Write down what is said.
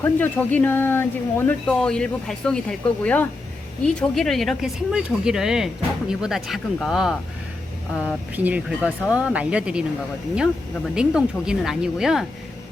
건조 조기는 지금 오늘 또 일부 발송이 될 거고요. 이 조기를 이렇게 생물 조기를 조금 이보다 작은 거 비닐 긁어서 말려드리는 거거든요. 이거 뭐 냉동 조기는 아니고요.